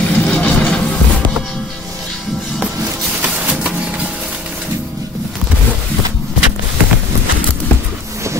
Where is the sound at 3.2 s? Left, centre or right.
Centre.